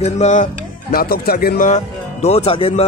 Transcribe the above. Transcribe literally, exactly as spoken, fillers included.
Genma, natok chagenma, do chagenma.